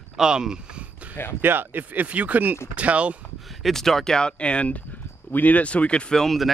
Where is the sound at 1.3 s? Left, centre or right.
Right.